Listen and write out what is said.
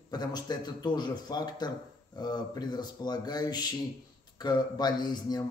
Потому что это тоже фактор, предрасполагающий к болезням.